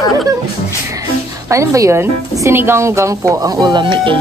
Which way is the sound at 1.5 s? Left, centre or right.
Centre.